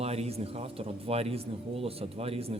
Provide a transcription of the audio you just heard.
Різних автора, два різних голоса, два різних.